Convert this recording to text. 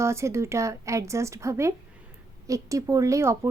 আছে দুইটা অ্যাডজাস্টভাবে, একটি পরলেই অপর।